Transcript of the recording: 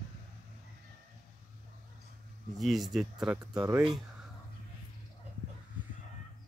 Їздять трактори.